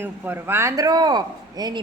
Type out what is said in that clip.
ઉપર વાંદરો, એની.